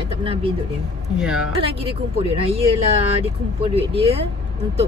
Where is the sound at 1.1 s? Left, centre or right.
Centre.